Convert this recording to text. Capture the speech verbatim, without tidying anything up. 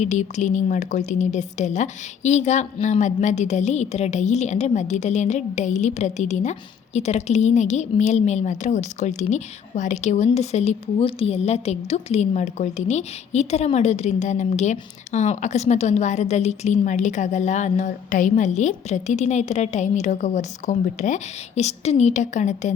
Deep cleaning ಮಾಡ್ಕೊಳ್ತೀನಿ ಡಸ್ಟೆಲ್ಲ. ಈಗ ಮಧ್ಯ ಮಧ್ಯದಲ್ಲಿ ಈ ಥರ ಡೈಲಿ, ಅಂದರೆ ಮಧ್ಯದಲ್ಲಿ ಅಂದರೆ ಡೈಲಿ ಪ್ರತಿದಿನ ಈ ಥರ ಕ್ಲೀನಾಗಿ ಮೇಲ್ ಮೇಲ್ ಮಾತ್ರ ಒರೆಸ್ಕೊಳ್ತೀನಿ. ವಾರಕ್ಕೆ ಒಂದು ಸಲ ಪೂರ್ತಿ ಎಲ್ಲ ತೆಗೆದು ಕ್ಲೀನ್ ಮಾಡ್ಕೊಳ್ತೀನಿ. ಈ ಥರ ಮಾಡೋದ್ರಿಂದ ನಮಗೆ ಅಕಸ್ಮಾತ್ ಒಂದು ವಾರದಲ್ಲಿ ಕ್ಲೀನ್ ಮಾಡಲಿಕ್ಕಾಗಲ್ಲ ಅನ್ನೋ ಟೈಮಲ್ಲಿ ಪ್ರತಿದಿನ ಈ ಥರ ಟೈಮ್ ಇರೋವಾಗ ಒರೆಸ್ಕೊಂಬಿಟ್ರೆ ಎಷ್ಟು ನೀಟಾಗಿ ಕಾಣುತ್ತೆ.